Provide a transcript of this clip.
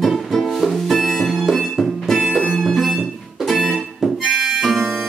(no speech)